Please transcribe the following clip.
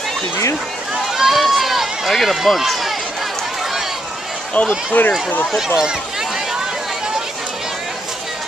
Did you? I get a bunch. All the Twitter for the football.